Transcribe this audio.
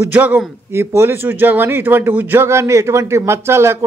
ఉద్యోగం ఈ పోలీసు ఉద్యోగం అని, ఇటువంటి ఉద్యోగాన్ని ఎటువంటి మచ్చ లేకుండా.